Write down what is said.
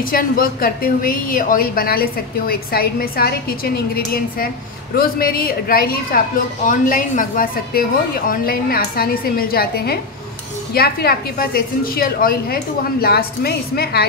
Kitchen work करते हुए ही ये ऑयल बना ले सकते हो। एक साइड में सारे किचन इंग्रेडिएंट्स हैं। Rosemary dry leaves आप लोग ऑनलाइन मंगवा सकते हो, ये ऑनलाइन में आसानी से मिल जाते हैं। या फिर आपके पास एसेंशियल ऑयल है तो वो हम लास्ट में इसमें ऐड।